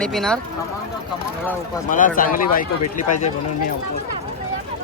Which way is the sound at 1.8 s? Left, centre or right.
Left.